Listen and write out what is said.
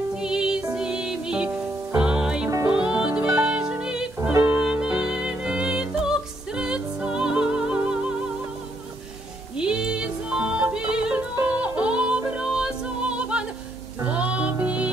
Zimi, taj podvižnik plemenitog srca, izobilno obrazovan, dobio.